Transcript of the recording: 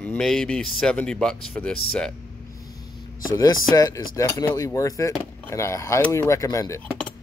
Maybe 70 bucks for this set. So this set is definitely worth it, and I highly recommend it.